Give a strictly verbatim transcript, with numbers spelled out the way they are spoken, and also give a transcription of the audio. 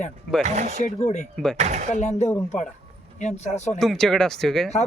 बर. मनोज शेठ गोडे, बर. कल्याण देवरुंगपाडा यांचा सोन्या. तुमच्याकडे असतोय का? हा.